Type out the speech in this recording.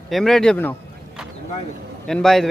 ఏం రేట్ చెప్పినావు? 85.